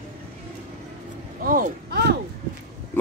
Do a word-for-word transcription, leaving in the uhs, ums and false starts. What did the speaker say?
Oh. Oh.